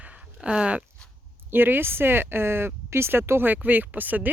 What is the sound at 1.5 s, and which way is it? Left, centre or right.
Speech, right.